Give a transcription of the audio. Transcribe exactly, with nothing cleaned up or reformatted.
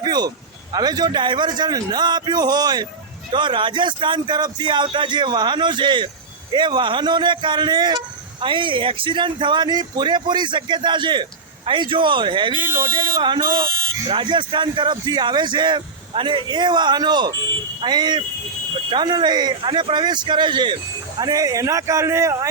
આપ્યું. હવે જો ડાયવર્ઝન ન આપ્યું હોય તો રાજસ્થાન તરફથી આવતા જે વાહનો છે, એ વાહનોને કારણે અહીં એક્સિડન્ટ થવાની પૂરેપૂરી શક્યતા છે. અહીં જો હેવી લોડેડ વાહનો રાજસ્થાન તરફથી આવે છે અને એ વાહનો અહીં ટર્ન લઈ અને પ્રવેશ કરે છે અને એના કારણે.